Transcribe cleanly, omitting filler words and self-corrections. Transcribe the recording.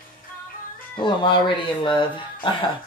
Oh, I'm already in love.